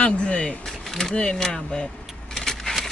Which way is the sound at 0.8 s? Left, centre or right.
Centre.